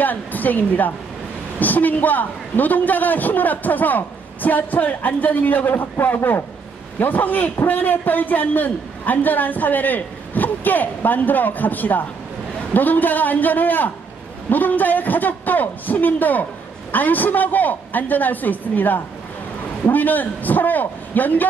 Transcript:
위한 투쟁입니다. 시민과 노동자가 힘을 합쳐서 지하철 안전 인력을 확보하고 여성이 불안에 떨지 않는 안전한 사회를 함께 만들어 갑시다. 노동자가 안전해야 노동자의 가족도 시민도 안심하고 안전할 수 있습니다. 우리는 서로 연결.